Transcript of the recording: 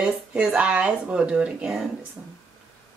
His eyes, we'll do it again. This one.